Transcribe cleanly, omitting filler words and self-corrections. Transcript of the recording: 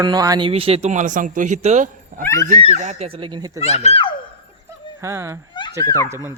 आणि विषय तुम्हाला सांगतो, इथं आपल्या जिंतीच्या आत्याचं लगीन इथं झालंय. हा, चकटांच्या मंदिर.